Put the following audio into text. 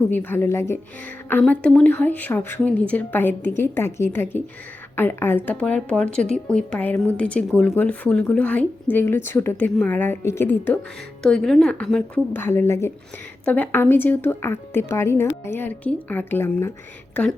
খুবই ভালো লাগে। আমার তো মনে হয় সবসময় নিজের পায়ের দিকেই তাকিয়ে থাকি। আর আলতা পরার পর যদি ওই পায়ের মধ্যে যে গোল গোল ফুলগুলো হয়, যেগুলো ছোটোতে মারা এঁকে দিত, তো ওইগুলো না আমার খুব ভালো লাগে। তবে আমি যেহেতু আঁকতে পারি না, তাই আর কি আঁকলাম না, কারণ।